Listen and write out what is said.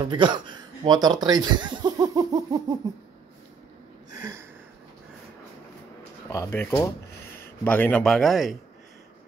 Sabi ko, motor trade. Sabi ko, bagay na bagay.